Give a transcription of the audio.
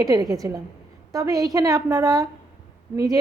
কেটে রেখেছিলাম। তবে এইখানে আপনারা নিজে।